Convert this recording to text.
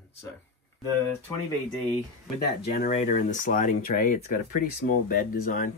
So the 20VD, with that generator and the sliding tray, it's got a pretty small bed design.